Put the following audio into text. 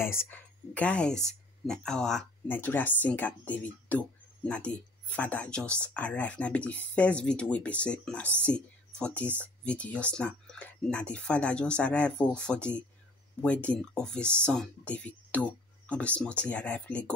Guys, na our Nigeria singer Davido, na the father just arrive. Na be the first video wey be say una see for this video just now. Na the father just arrive for the wedding of his son Davido. No be small thing arrive Lagos.